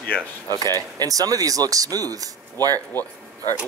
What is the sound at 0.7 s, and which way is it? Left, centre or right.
Speech, right.